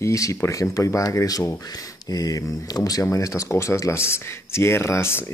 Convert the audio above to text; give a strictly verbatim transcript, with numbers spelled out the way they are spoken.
Y si por ejemplo hay bagres o, eh, ¿cómo se llaman estas cosas? Las sierras.